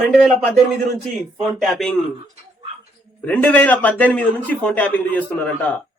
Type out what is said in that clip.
2018 నుంచి phone tapping, 2018 నుంచి phone tapping చేస్తున్నారంట.